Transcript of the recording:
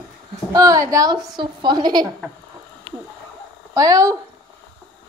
Oh, that was so funny. Well.